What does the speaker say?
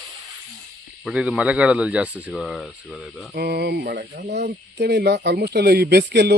But ಇದು ಮಳೆಗಾಲದಲ್ಲಿ ಜಾಸ್ತಿ ಸಿಗೋದು ಇದು? ಮಳೆಗಾಲ ಅಂತೇನಿಲ್ಲ, ಆಲ್ಮೋಸ್ಟ್ ಅಲ್ಲಿ ಈ ಬೇಸಿಗೆಯಲ್ಲೂ.